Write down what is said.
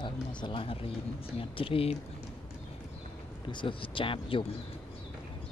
មកសាលារៀនស្ងាត់ជ្រាបឬសូរចាបយំ។